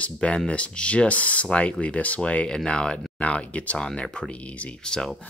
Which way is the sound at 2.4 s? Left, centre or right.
Centre.